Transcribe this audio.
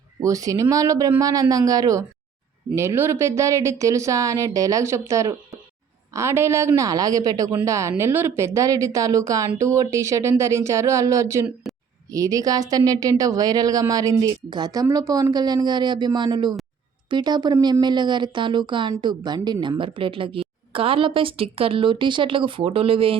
ఓ సినిమాలో బ్రహ్మానందం గారు నెల్లూరు పెద్దారెడ్డి తెలుసా అనే డైలాగ్ చెప్తారు. ఆ డైలాగ్ని అలాగే పెట్టకుండా నెల్లూరు పెద్దారెడ్డి తాలూకా అంటూ ఓ టీషర్ట్ని ధరించారు అల్లు అర్జున్. ఇది కాస్త నెట్టింట వైరల్గా మారింది. గతంలో పవన్ కళ్యాణ్ గారి అభిమానులు పిఠాపురం ఎమ్మెల్యే గారి తాలూకా అంటూ బండి నెంబర్ ప్లేట్లకి, కార్లపై స్టిక్కర్లు, టీషర్ట్లకు ఫోటోలు.